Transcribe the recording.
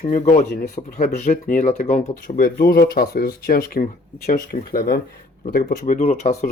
Godzin. Jest to chleb żytni, dlatego on potrzebuje dużo czasu. Jest ciężkim, ciężkim chlebem, dlatego potrzebuje dużo czasu,